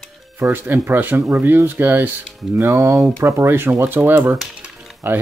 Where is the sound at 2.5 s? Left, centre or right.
Right.